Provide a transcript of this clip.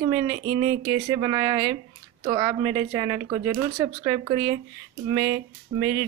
कि मैंने इन्हें कैसे बनाया है। तो आप मेरे चैनल को ज़रूर सब्सक्राइब करिए। मैं मेरी।